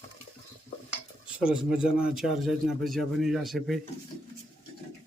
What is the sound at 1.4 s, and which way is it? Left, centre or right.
A man's voice, centre.